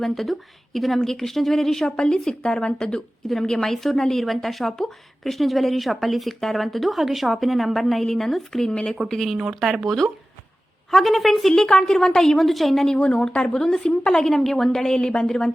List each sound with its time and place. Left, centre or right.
0.0 s a woman's voice: centre
8.7 s a woman's voice: centre
9.0 s speech: centre
10.9 s speech: centre
13.0 s a woman's voice: centre